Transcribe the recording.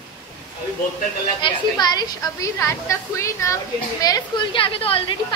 अभी 72 कलाक। ऐसी बारिश अभी रात तक हुई ना, मेरे स्कूल के आगे तो ऑलरेडी।